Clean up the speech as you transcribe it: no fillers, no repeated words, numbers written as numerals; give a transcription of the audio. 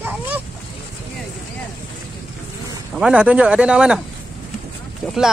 Nak mana tunjuk? Adik nak mana? Coklat.